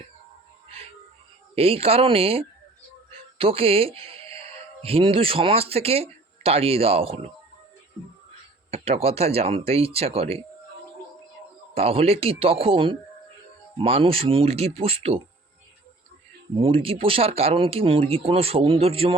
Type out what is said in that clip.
এই কারণে তোকে হিন্দু সমাজ থেকে তাড়িয়ে দেওয়া হলো। একটা কথা জানতে ইচ্ছা করে, তাহলে কি তখন মানুষ মুরগি পুষত? মুরগি পোষার কারণ কি? মুরগি কোনো সৌন্দর্য?